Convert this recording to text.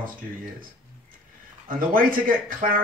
Last few years. And the way to get clarity